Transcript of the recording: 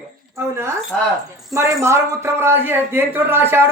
అవునా? మరి మారు ఉత్తరం రాసి దేనితో రాశాడు?